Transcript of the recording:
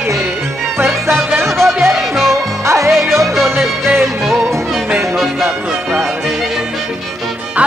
Fuerzas del gobierno, a ellos no les temo, menos a tus padres.